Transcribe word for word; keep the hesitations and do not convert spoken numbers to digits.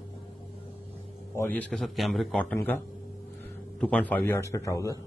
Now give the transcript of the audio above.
और ये इसके साथ कैमरिक कॉटन का two point five yards का ट्राउजर।